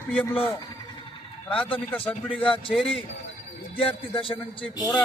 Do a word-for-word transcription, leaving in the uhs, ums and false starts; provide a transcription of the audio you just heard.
సిపిఎంలో ప్రాథమిక సభ్యుడిగా చేరి విద్యార్థి దశ నుంచి పోరా.